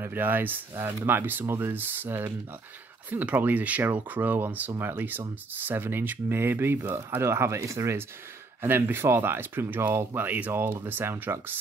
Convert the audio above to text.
Ever Dies. There might be some others. I think there probably is a Sheryl Crow one somewhere, at least on 7-inch maybe, but I don't have it if there is. And then before that, it's pretty much all, well, it is all of the soundtracks.